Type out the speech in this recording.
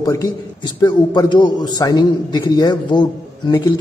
ऊपर की, इस पे ऊपर जो शाइनिंग दिख रही है वो निकल।